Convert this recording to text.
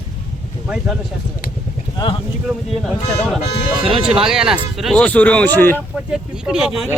माहीत झालं शासनाला. इकडं म्हणजे येणार. सूर्यवंशी मागे या ना. ओ सूर्यवंशी. इकडे या की, इकडे.